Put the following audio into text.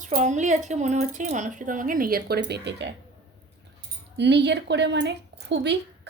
Strongly আজকে মনে হচ্ছে এই মানুষটি তোমাকে নিজের করে পেতে চায়। নিজের করে মানে খুবই।